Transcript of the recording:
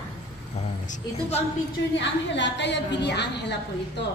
Ito po ang picture ni Angela, kaya Villa Angela po ito.